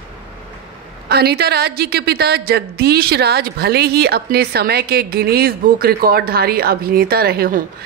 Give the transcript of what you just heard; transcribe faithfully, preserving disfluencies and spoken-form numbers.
अनीता राज जी के पिता जगदीश राज भले ही अपने समय के गिनीज बुक रिकॉर्डधारी अभिनेता रहे हों।